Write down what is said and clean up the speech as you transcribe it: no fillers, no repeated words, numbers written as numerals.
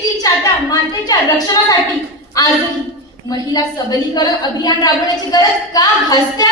त्या मातेच्या रक्षणासाठी आजही महिला सबलीकरण अभियान राबवण्याची गरज का भासते?